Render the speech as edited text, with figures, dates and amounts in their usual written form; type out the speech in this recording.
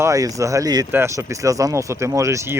І взагалі те, що після заносу ти можеш її.